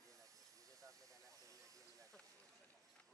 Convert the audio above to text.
मुझे तो आपने कहना है।